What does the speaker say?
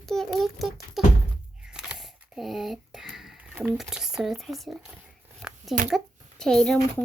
됐다. 안 붙였어요, 사실. 찡긋. 제 이름.